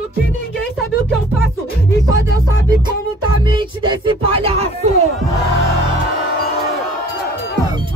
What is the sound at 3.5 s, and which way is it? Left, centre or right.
Music, right.